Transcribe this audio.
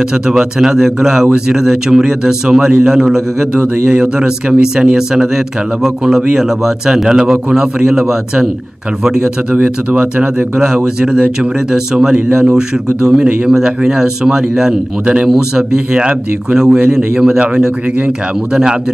Toddobaatanaad ee Golaha Wasiirada Jamhuuriyadda Somaliland oo lagaga doodayay daraska miisaaniya sanadeedka 2022 ilaa 2024. Kalfadhiga 77aad ee Golaha Wasiirada Jamhuuriyadda Somaliland oo shir guddoominaya madaxweynaha Somaliland Mudane Muuse Biixi Cabdi, kuna weelinayo madaxweyne ku-xigeenka Mudane Cabdi.